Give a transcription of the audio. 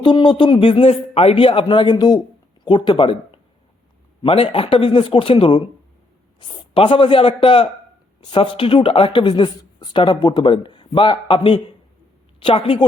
নতুন নতুন business idea আপনারা কিন্তু করতে পারেন। মানে একটা বিজনেস করছেন ধরুন, পাশাপাশি আর একটা সাবস্টিটিউট আর একটা business start up করতে পারেন, বা আপনি চাকরি।